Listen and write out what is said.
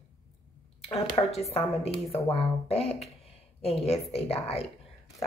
I purchased some of these a while back, and yes, they died. So